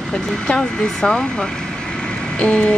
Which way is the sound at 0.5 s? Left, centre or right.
Centre.